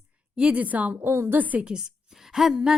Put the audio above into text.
7,8. Hə, mən